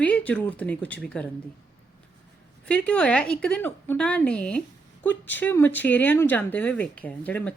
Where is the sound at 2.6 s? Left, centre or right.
Centre.